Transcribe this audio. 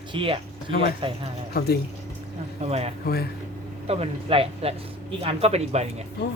เคีย ทำไม ใส่ห้าได้ ทำจริง อ่ะทำไมอ่ะ ทำไม ก็มันไหลอีกอันก็เป็นอีกใบหนึงไง โอ้